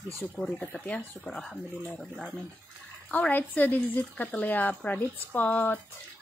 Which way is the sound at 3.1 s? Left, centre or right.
Centre.